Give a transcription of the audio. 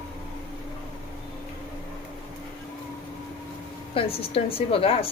Consistency बघा.